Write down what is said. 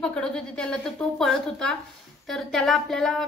पकडत होते त्याला, तर तो पळत होता. तर त्याला आपल्याला.